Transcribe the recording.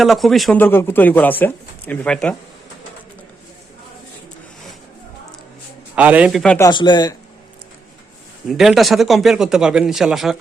খুবই সুন্দর করে তৈরি করা আছে এমপ্লিফায়ারটা। আর এই এমপ্লিফায়ারটা আসলে ডেল্টার সাথে কম্পেয়ার করতে পারবেন ইনশাআল্লাহ।